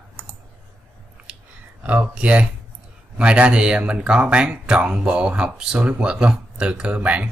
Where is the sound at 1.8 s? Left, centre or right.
Centre.